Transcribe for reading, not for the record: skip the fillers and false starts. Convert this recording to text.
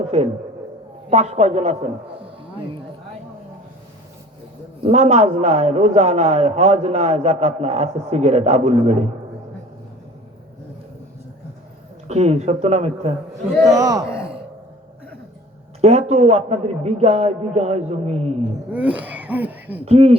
Fail. পাশ কয়জন আছেন? নামাজ নাই, রোজা নাই, হজ নাই, যাকাত নাই, আছে সিগারেট আবুল বেড়ে। কি সত্য না মিথ্যা? এত আপনাদের বিঘায় বিঘায় জমি, কি।